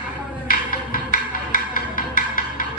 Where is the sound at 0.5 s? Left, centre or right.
Left.